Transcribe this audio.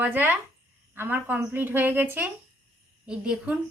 গজা আমার কমপ্লিট হয়ে গেছে। এই দেখুন।